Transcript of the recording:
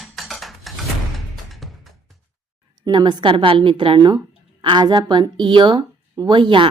नमस्कार बालमित्रांनो, आज आपण य व या.